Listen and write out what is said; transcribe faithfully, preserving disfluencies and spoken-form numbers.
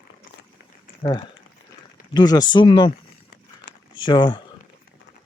Дуже сумно, що.